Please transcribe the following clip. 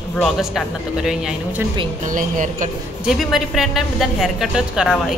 Vlog જ start નહોતો કર્યો. અહીંયા આવીને હું છે ને ટ્વિંકલને હેર કટ, જે બી મારી ફ્રેન્ડને બધાને હેર કટ જ કરાવવા.